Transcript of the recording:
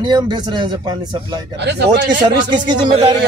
हम बेच रहे हैं जो पानी सप्लाई कर। कोच की सर्विस किसकी जिम्मेदारी है?